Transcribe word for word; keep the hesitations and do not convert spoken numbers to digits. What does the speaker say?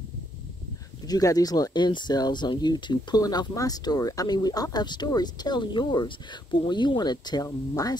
But you got these little incels on YouTube pulling off my story. I mean, we all have stories. Tell yours. But when you want to tell my